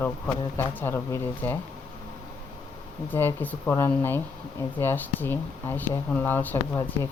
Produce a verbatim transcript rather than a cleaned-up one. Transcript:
ঘরের কাজ আরও বেড়ে যায়। যাই কিছু করার নাই। এই যে আসছি, আইসা এখন লাল শাক ভাজি।